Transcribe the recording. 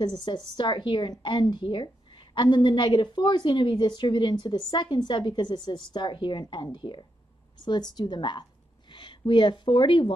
Because it says start here and end here. And then the negative 4 is going to be distributed into the second set because it says start here and end here. So let's do the math. We have 41.